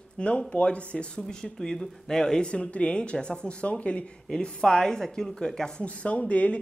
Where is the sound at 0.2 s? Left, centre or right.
Left.